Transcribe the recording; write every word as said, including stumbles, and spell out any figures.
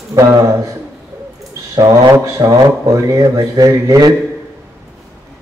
बस। शौक शौक पोलिए बच गई रिलीफ।